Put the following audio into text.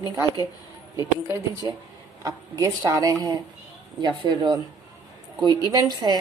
निकाल के प्लेटिंग कर दीजिए। आप गेस्ट आ रहे हैं या फिर कोई इवेंट्स है।